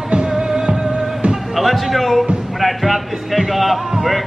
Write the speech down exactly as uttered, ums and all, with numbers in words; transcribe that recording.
I'll let you know when I drop this keg off where it